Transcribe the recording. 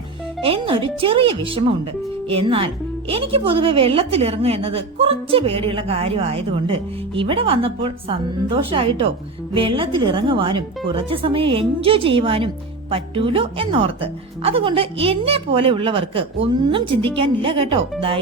എന്നൊരു ചെറിയ വിഷമമുണ്ട്. എന്നാൽ എനിക്ക് പൊതുവെ വെള്ളത്തിലിറങ്ങുക എന്നത് കുറച്ച് പേടിയുള്ള കാര്യമായതുകൊണ്ട് ഇവിടെ വന്നപ്പോൾ സന്തോഷായിട്ടോ വെള്ളത്തിലിറങ്ങുവാനും കുറച്ച് സമയം എൻജോയ് ചെയ്യുവാനും പറ്റൂലോ എന്നോർത്ത്. അതുകൊണ്ട് എന്നെ പോലെയുള്ളവർക്ക് ഒന്നും ചിന്തിക്കാനില്ല കേട്ടോ.